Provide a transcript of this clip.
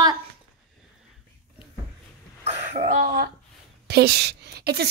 Crawfish. It's a